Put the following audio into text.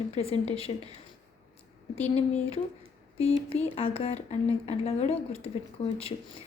Presentation. దీన్ని మీరు PP agar అని అట్లా కూడా గుర్తుపెట్టుకోవచ్చు.